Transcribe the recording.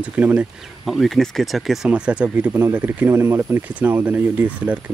किनभने विकनेस के छ, के समस्या छ भिडियो बनाउँदाखेरि, किनभने मलाई पनि खिच्न आउँदैन यो DSLR।